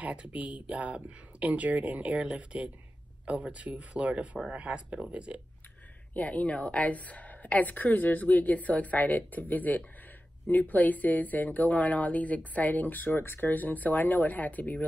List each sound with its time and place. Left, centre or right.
0.0 s speech: right
6.1 s speech: left